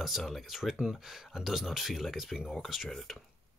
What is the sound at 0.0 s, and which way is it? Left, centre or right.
Speech, centre.